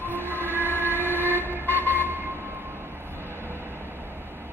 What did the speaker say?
(no speech)